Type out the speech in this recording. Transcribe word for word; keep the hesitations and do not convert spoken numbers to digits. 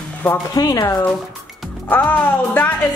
Volcano. Oh, that is